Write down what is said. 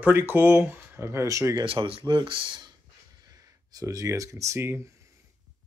Pretty cool. I'm going to show you guys how this looks. So as you guys can see.